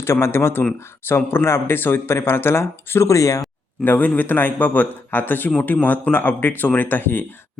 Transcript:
माध्यमातून संपूर्ण अपडेट सविस्तरपणे पाहणार. चला सुरू करूया. नवीन वेतन आयोगाबाबत आताची मोठी महत्त्वपूर्ण अपडेट समोर येत आहे.